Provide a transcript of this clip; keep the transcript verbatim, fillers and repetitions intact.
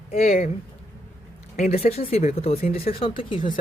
A intersection C বের করতে বলছে। ইন্টারসেকশন তো কি হচ্ছে?